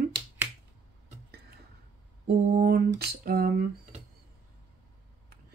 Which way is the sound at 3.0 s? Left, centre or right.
Right.